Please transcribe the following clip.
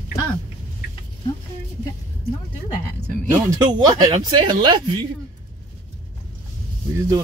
Oh, okay. Don't do that to me. Don't do what? I'm saying left. We just doing.